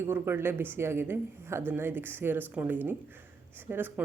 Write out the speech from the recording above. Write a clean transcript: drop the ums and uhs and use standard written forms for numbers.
ಹುರ್ಗಡ್ಲೆ ಬಿಸಿಯಾಗಿದೆ, ಅದನ್ನು ಇದಕ್ಕೆ ಸೇರಿಸ್ಕೊಂಡಿದ್ದೀನಿ. ಸೇರಿಸ್ಕೊಂಡು.